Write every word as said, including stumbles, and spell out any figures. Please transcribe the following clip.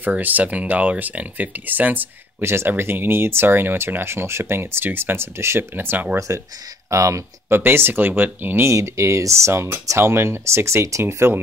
For seven dollars and fifty cents, which has everything you need. Sorry, no international shipping. It's too expensive to ship and it's not worth it. Um, but basically what you need is some Taulman six eighteen filament.